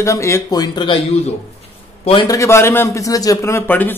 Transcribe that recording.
कम एक पॉइंटर का यूज हो। पॉइंटर के बारे में हम पिछले चैप्टर में पढ़ भी।